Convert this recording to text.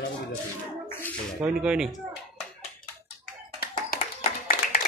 कोई नहीं, कोई नहीं।